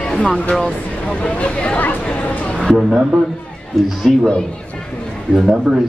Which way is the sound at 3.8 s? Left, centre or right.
Centre.